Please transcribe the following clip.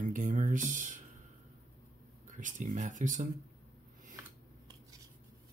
Gamers, Christy Mathewson.